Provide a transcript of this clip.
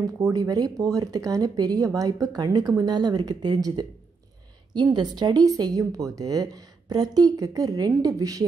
கோடி வரை போகிறதுக்கான பெரிய வாய்ப்பு கண்ணுக்கு முன்னால் அவருக்கு தெரிஞ்சுது. இந்த ஸ்டடி செய்யும் போது பிரதீக்குக்கு ரெண்டு விஷயம்.